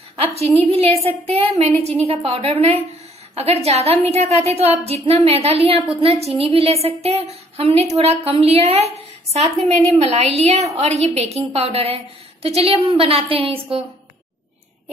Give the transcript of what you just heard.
आप चीनी भी ले सकते हैं, मैंने चीनी का पाउडर बनाया। अगर ज्यादा मीठा खाते तो आप जितना मैदा लिए आप उतना चीनी भी ले सकते हैं। हमने थोड़ा कम लिया है। साथ में मैंने मलाई लिया और ये बेकिंग पाउडर है। तो चलिए अब हम बनाते हैं इसको।